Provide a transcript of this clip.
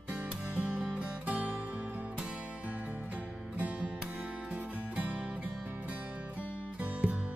(no speech)